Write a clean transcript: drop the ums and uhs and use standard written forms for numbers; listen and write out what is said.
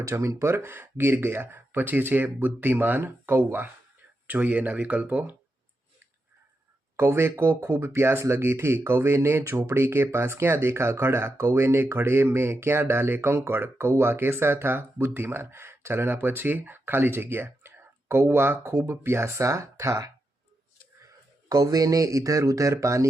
જમીન પર ગીર ગયા. પછી છે બુદ્ધિમાન કૌવા. જોઈએ એના વિકલ્પો. कौवे को खूब प्यास लगी थी। कौवे ने झोपड़ी के पास क्या देखा? घड़ा। कौवे ने घड़े में क्या डाले? कंकड़। कौवा कैसा था? बुद्धिमान। ચાલો, એના પછી ખાલી જગ્યા. कौवा खूब प्यासा था। कौवे ने इधर उधर पानी।